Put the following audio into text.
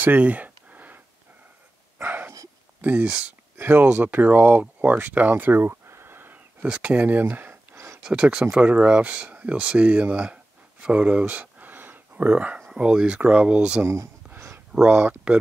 See these hills up here all washed down through this canyon. So I took some photographs. You'll see in the photos where all these gravels and rock,